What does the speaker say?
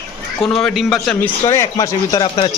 কোনোভাবে ডিম বাচ্চা মিস করে 1 মাসের ভিতরে আপনারা।